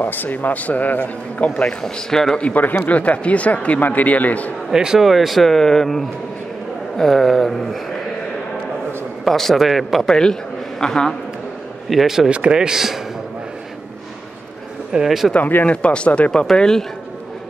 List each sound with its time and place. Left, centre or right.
0.0 s a man's voice: left
1.8 s speech: centre
2.4 s a man's voice: left
4.7 s speech: centre
9.3 s speech: centre
10.8 s speech: centre
11.9 s speech: centre
12.3 s speech: right
15.0 s speech: centre
15.3 s speech: left
16.5 s speech: centre